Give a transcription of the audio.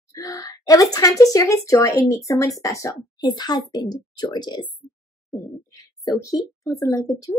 It was time to share his joy and meet someone special, his husband, Georges. So he falls in love with Georges.